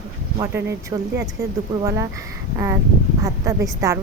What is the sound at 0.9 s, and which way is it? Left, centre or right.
A woman's voice, centre.